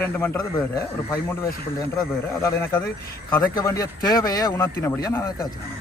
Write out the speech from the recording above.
2 பண்றது வேறு, ஒரு 13 வயசு பிள்ளைன்றது வேறு. அதால் எனக்கு அது கதைக்க வேண்டிய தேவையை உணர்த்தினபடியாக நான் அதை கதைச்சேன்.